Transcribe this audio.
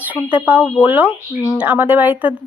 শুনতে পাও বলো। আমাদের বাড়িতে।